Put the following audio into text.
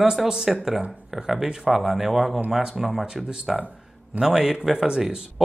Trânsito é o CETRAN, que eu acabei de falar, né? O órgão máximo normativo do Estado. Não é ele que vai fazer isso.